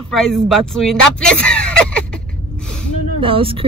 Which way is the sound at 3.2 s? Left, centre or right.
Centre.